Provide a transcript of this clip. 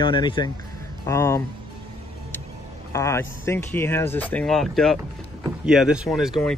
On anything. I think he has this thing locked up. Yeah, this one is going